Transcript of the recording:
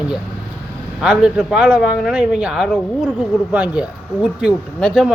அரை லிட்டர் பாலை வாங்கினோன்னா இவங்க அரை ஊருக்கு கொடுப்பாங்க ஊற்றி விட்டு. நிஜமா.